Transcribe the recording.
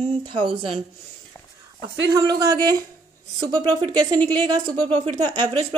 10,000। और फिर हम लोग आगे सुपर प्रॉफिट कैसे निकलेगा? सुपर प्रॉफिट था एवरेज।